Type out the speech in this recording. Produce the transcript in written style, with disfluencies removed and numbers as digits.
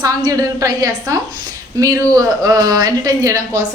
Song చేయడానికి try చేస్తాం, మీరు ఎంటర్టైన్ చేయడం కోసం.